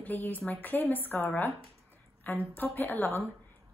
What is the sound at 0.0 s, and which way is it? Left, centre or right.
A woman's voice, left.